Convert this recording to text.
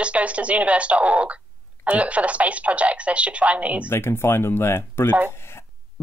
Just goes to zooniverse.org and look for the space projects. They should find these. They can find them there. Brilliant.